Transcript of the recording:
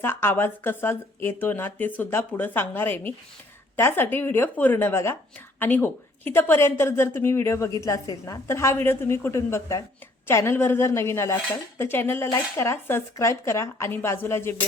आवाज कसा येतो ना ते सुद्धा पुढं सांगणार आहे मी, त्यासाठी व्हिडिओ पूर्ण बघा. आणि हो, इथंपर्यंत जर तुम्ही व्हिडिओ बघितला असेल ना तर हा व्हिडिओ तुम्ही कुठून बघताय, चॅनलवर जर नवीन आला असाल तर चॅनलला लाईक करा, सबस्क्राईब करा आणि बाजूला जे बेल